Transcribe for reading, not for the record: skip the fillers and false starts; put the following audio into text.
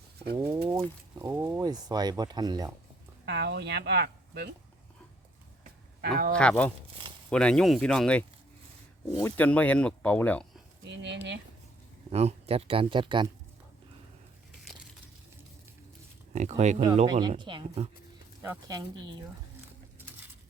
โอ้ย โอ้ย ซอยบ่ทันแล้ว เป่ายับออกเบิ้ง เป่า เอาคาบเอา พุ่นน่ะยุงพี่น้องเอ้ย โอ้ย จนบ่เห็นบักเป่าแล้ว นี่นี่นี่ เอา จัดการ จัดการ ให้ค่อยคนลกเอาเลย ดอกก็ยังแข็ง เอา ดอกแข็งดีอยู่